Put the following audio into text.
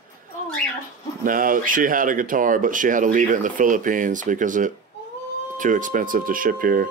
Oh. Now, she had a guitar, but she had to leave it in the Philippines because it's too expensive to ship here.